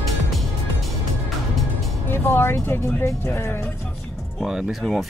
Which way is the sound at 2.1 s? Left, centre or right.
Left.